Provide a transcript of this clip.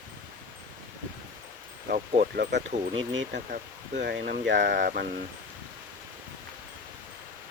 เรากดแล้วก็ถูนิดๆนะครับ เพื่อให้น้ำยามัน